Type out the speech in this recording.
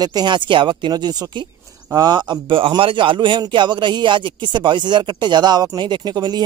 लेते हैं आज की आवक तीनों जिनसों की। अब हमारे जो आलू हैं उनकी आवक रही आज 21 से 22 हज़ार कट्टे, ज़्यादा आवक नहीं देखने को मिली।